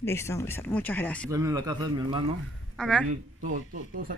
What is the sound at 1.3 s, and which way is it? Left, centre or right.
Speech, centre.